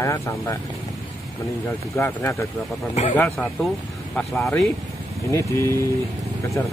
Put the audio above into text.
Sampai meninggal juga, akhirnya ada dua korban meninggal, satu pas lari ini dikejar.